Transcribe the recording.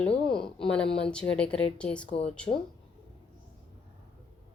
మనం మంచిగా డెకరేట్ చేసుకోవచ్చు.